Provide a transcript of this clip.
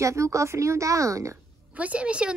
Já vi o cofrinho da Ana. Você mexeu